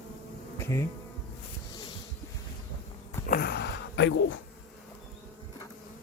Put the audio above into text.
오케이. 아이고.